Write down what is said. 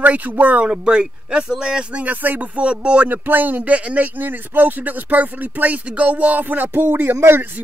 Rachel were on a break. That's the last thing I say before boarding the plane and detonating an explosive that was perfectly placed to go off when I pulled the emergency